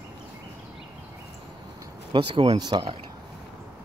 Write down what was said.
Let's go inside.